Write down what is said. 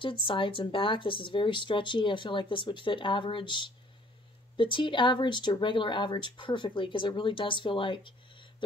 Sides and back. This is very stretchy. I feel like this would fit average, petite average to regular average perfectly, because it really does feel like the